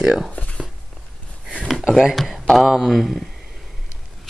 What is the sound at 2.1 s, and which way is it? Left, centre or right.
Speech, centre.